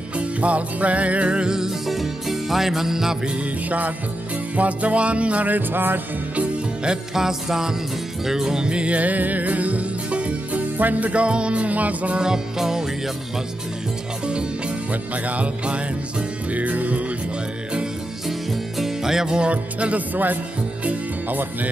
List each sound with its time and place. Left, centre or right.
0.2 s music: right
1.5 s music: centre
3.6 s music: right
5.7 s music: right
7.2 s music: centre; by 12.2 s right
12.2 s music: centre
14.9 s music: right
16.5 s music: right
18.5 s music: centre
19.5 s music: right
21.3 s music: right